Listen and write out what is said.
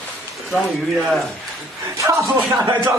装鱼的，他说拿来装。